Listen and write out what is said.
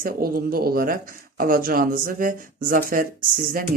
Olumlu olarak alacağınızı ve zafer sizden.